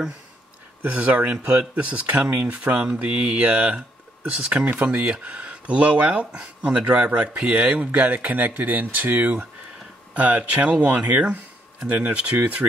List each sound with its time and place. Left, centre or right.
0.8 s speech: right
4.6 s speech: right